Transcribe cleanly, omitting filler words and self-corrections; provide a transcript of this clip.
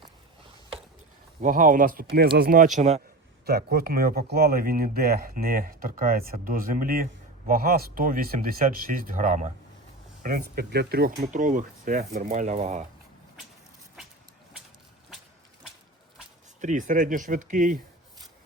Вага у нас тут не зазначена. Так, от ми його поклали, він іде, не торкається до землі. Вага 186 грама. В принципі, для трьохметрових це нормальна вага. Стрій середньошвидкий.